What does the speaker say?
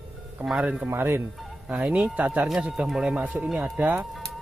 kemarin-kemarin. Nah, ini cacarnya sudah mulai masuk, ini ada.